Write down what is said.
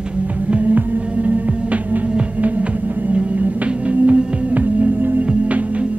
(no speech)